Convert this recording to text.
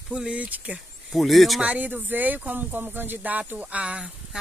Política. Política. Meu marido veio como candidato a